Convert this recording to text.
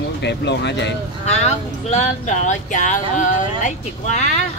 Có kịp luôn hả chị? Không, lên rồi chờ lấy chìa khóa.